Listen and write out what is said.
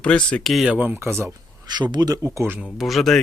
Приз, який я вам казав, що буде у кожного, бо вже деякі.